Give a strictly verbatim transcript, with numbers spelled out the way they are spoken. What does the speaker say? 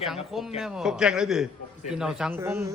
สังคมแม่พ่อ ครบแกงเลยดิ กินเอาสังคม